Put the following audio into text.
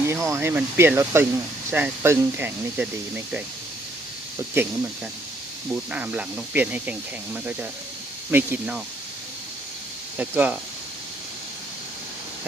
ยี่ห้อให้มันเปลี่ยนแล้วตึง ใช่ตึงแข็งนี่จะดีไม่เกร็ง รถเก่งก็เหมือนกัน บูทอาร์มหลังต้องเปลี่ยนให้แข็งๆมันก็จะ ไม่กินนอก แล้วก็